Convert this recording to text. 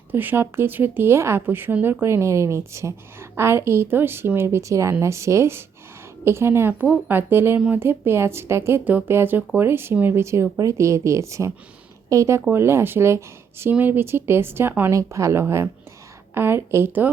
তো সব কিছু দিয়ে আপু সুন্দর করে নেড়ে নিচ্ছে। আর এই তো শিমের বিচি রান্না শেষ। এখানে আপু তেলের মধ্যে পেঁয়াজটাকে দো পেঁয়াজও করে শিমের বিচির উপরে দিয়ে দিয়েছে। এইটা করলে আসলে শিমের বিচির টেস্টটা অনেক ভালো হয়। আর এই তো।